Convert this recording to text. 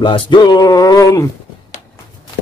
Jom.